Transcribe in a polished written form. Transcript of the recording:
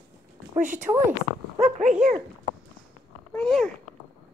Where's your toys? Look, right here. Right here.